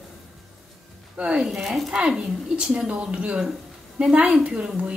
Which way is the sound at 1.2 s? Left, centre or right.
Right.